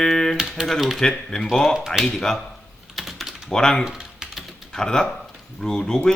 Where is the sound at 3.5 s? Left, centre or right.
Centre.